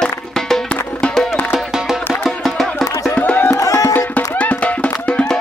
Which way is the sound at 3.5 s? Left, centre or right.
Left.